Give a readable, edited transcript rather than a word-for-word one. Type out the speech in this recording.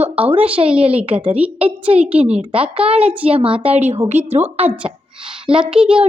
ಅವರ ಶೈಲಿಯಲ್ಲಿ ಗದರಿ ಎಚ್ಚರಿಕೆ ನೀಡ್ತಾ ಕಾಳಜಿಯ ಮಾತಾಡಿ ಹೋಗಿದ್ರು ಅಜ್ಜ. ಲಕ್ಕಿಗೆ.